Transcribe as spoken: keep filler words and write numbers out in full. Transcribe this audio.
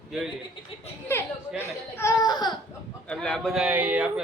જોઈ લે છે ને? એટલે આ બધા આપણે.